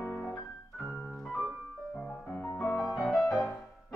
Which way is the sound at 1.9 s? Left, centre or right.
Centre.